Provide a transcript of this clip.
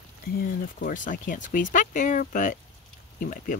And of course I can't squeeze back there, but you might be able